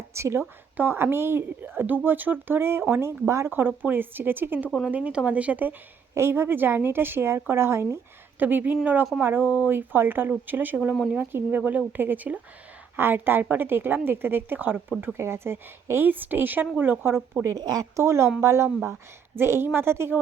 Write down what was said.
ছিল। তো আমি এই 2 বছর ধরে অনেকবার খড়গপুর এসেছি গেছি, কিন্তু কোনোদিনই তোমাদের সাথে এইভাবে জার্নিটা শেয়ার করা হয়নি। তো বিভিন্ন রকম আরও ওই ফল টল উঠছিলো, সেগুলো মণিমা কিনবে বলে উঠে গেছিলো। আর তারপরে দেখলাম দেখতে দেখতে খড়গপুর ঢুকে গেছে। এই স্টেশনগুলো খড়গপুরের এত লম্বা লম্বা যে এই মাথা থেকে।